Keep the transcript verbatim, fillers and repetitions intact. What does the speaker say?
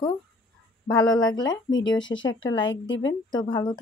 ভালো লাগলে ভিডিও শেষে একটা লাইক দিবেন। তো ভালো।